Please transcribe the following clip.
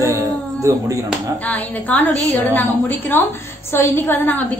இது முடிக்கிறோம் நாங்கள். இந்த காணொலியை இதோட நாங்க முடிக்கிறோம். சோ இன்னைக்கு வந்து நாங்க.